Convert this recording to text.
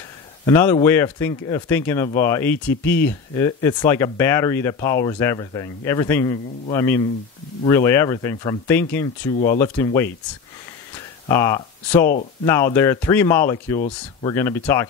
Another way of thinking of ATP, it's like a battery that powers everything. Everything, I mean, really everything from thinking to lifting weights. So now there are three molecules we're going to be talking